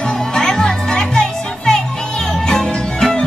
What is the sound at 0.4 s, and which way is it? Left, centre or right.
Music, centre.